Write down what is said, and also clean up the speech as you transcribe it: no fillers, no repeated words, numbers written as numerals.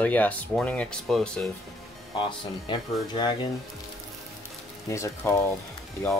So yes, Warning Explosive. Awesome. Emperor Dragon. These are called the All.